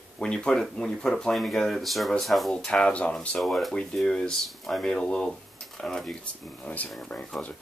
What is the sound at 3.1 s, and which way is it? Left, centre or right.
Speech, centre.